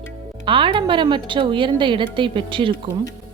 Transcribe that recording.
ஆடம்பரமற்ற உயர்ந்த இடத்தை பெற்றிருக்கும்.